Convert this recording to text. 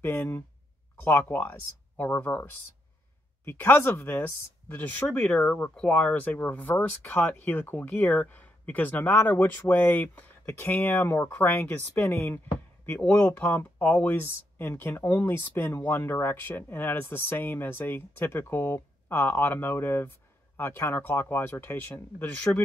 Spin clockwise or reverse. Because of this, the distributor requires a reverse cut helical gear because no matter which way the cam or crank is spinning, the oil pump always and can only spin one direction, and that is the same as a typical automotive counterclockwise rotation. The distributor